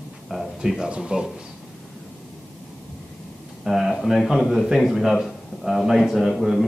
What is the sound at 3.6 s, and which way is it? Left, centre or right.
A man's voice, centre.